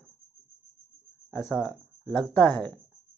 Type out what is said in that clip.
ऐसा लगता है।